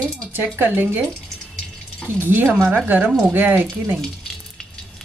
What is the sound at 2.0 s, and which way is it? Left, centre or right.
Speech, right.